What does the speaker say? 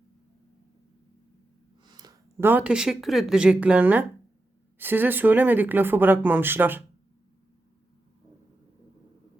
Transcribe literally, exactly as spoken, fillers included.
Daha teşekkür edeceklerine size söylemedik lafı bırakmamışlar.